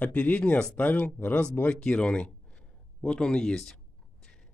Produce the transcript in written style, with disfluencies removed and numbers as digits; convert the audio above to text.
А передний оставил разблокированный. Вот он и есть.